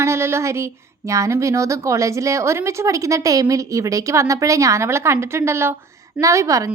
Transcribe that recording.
ആണല്ലോ ഹരി. ഞാനും വിനോദും കോളേജിൽ ഒരുമിച്ച് പഠിക്കുന്ന ടൈമിൽ ഇവിടേക്ക് വന്നപ്പോഴേ ഞാനവളെ കണ്ടിട്ടുണ്ടല്ലോ, നവി പറഞ്ഞു.